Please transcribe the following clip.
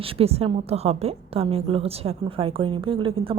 পিসের মতো হবে। তো আমি এগুলো হচ্ছে এখন ফ্রাই করে নিব। এগুলো কিন্তু।